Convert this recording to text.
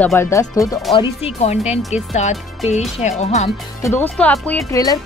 जबरदस्त हो। तो और इसी कंटेंट के साथ पेश है ओहम। तो दोस्तों आपको ये ट्रेलर